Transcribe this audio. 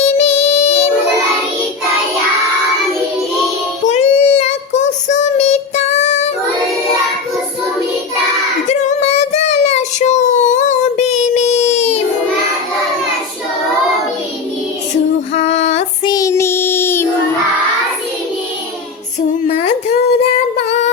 పుల్లకుసుమిత ద్రుమదల శోభిని సుహాసిని సుమధుర.